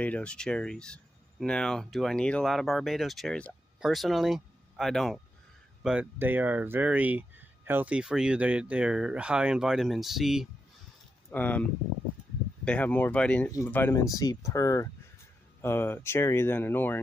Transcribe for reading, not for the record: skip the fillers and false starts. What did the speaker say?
Barbados cherries. Now, do I need a lot of Barbados cherries? Personally, I don't. But they are very healthy for you. They're high in vitamin C. They have more vitamin C per cherry than an orange.